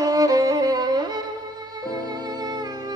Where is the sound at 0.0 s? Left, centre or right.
Right.